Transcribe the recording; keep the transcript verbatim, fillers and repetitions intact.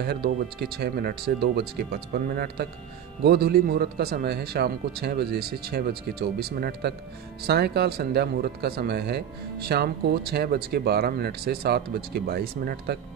दोपहर दो बज के छः मिनट से दो बज के पचपन मिनट तक। गोधूली मुहूर्त का समय है शाम को छः बजे से छः बज के चौबीस मिनट तक। सायंकाल संध्या मुहूर्त का समय है शाम को छः बज के बारह मिनट से सात बज के बाईस मिनट तक।